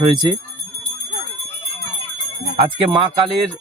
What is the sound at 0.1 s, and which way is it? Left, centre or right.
Speech, centre.